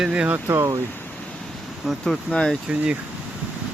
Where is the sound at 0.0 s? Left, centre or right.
Centre.